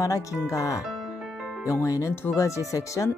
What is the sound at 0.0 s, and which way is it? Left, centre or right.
Speech, left.